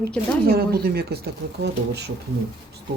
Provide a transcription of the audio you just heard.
Викидаємо. Зараз будемо якось так викладувати, щоб, ну, стол.